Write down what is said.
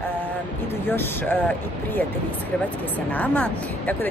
Idu još i prijatelji iz Hrvatske sa nama, tako da